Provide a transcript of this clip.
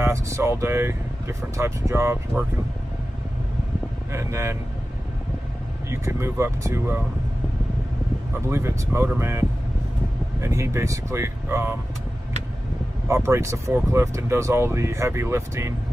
Tasks all day, different types of jobs working. And then you could move up to, I believe it's Motorman, and he basically operates the forklift and does all the heavy lifting.